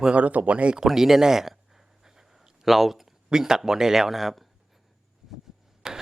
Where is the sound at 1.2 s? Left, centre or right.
Centre.